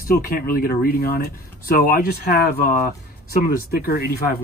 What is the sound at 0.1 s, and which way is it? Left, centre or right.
Speech, left.